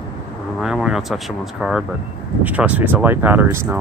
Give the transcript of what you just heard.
I don't want to go touch someone's car, but just trust me, it's a light powdery snow.